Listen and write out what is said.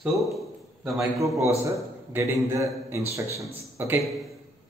So the microprocessor getting the instructions. Okay.